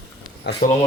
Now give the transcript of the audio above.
Assalomu.